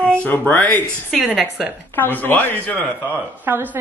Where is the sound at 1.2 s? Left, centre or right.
Centre.